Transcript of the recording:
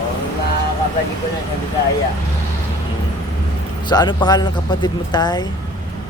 Mga kapatid ko na sa Bisaya. So ano pangalan ng kapatid mo, Tay?